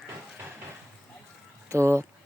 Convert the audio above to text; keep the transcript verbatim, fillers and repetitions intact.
তো।